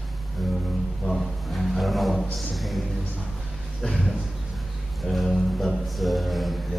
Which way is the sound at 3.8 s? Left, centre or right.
Centre.